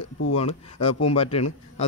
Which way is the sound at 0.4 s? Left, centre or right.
Centre.